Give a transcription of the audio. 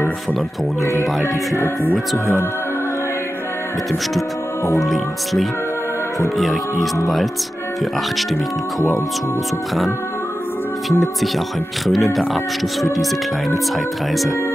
Von Antonio Vivaldi für Oboe zu hören, mit dem Stück Only in Sleep von Erik Esenwalz für achtstimmigen Chor und Solosopran, findet sich auch ein krönender Abschluss für diese kleine Zeitreise.